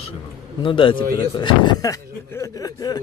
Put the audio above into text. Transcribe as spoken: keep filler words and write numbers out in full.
Ну да, типа такое.